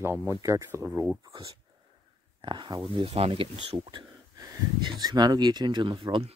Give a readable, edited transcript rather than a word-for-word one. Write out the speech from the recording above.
Long mudguards for the road because I wouldn't be a fan of getting soaked. You can see Shimano gear change on the front.